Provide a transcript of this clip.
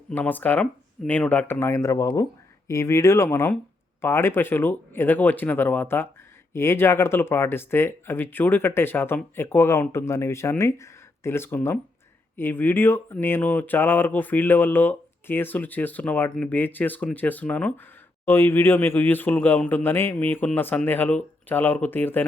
నమస్కారం, నేను డాక్టర్ నాగేంద్రబాబు. ఈ వీడియోలో మనం పాడి పశువులు ఎదకు వచ్చిన తర్వాత ఏ జాగ్రత్తలు పాటిస్తే అవి చూడు కట్టే శాతం ఎక్కువగా ఉంటుందనే విషయాన్ని తెలుసుకుందాం. ఈ వీడియో నేను చాలా వరకు ఫీల్డ్ లెవెల్లో కేసులు చేస్తున్న వాటిని బేస్ చేసుకుని చేస్తున్నాను. సో ఈ వీడియో మీకు యూస్ఫుల్గా ఉంటుందని, మీకున్న సందేహాలు చాలా వరకు తీరుతాయని.